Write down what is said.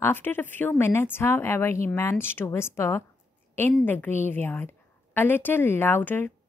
After a few minutes, however, he managed to whisper, "In the graveyard." A little louder.